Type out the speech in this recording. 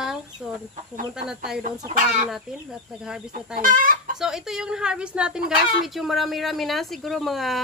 So, pumunta na tayo doon sa farm natin at nag-harvest na tayo. So, ito yung harvest natin, guys. Medyo marami-rami na. Siguro mga